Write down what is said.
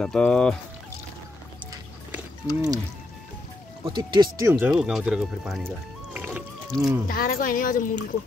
त कति टेस्टी हुन्छ हौ गाउँतिरको फेरि पानी त। धाराको होइन, अझ मूलको।